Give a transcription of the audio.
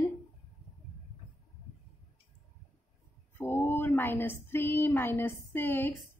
4 minus 3 minus 6.